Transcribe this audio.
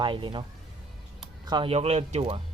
บเลยเนาะ เขายกเลิกจั่ว